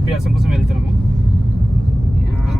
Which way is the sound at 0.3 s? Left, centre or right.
Centre.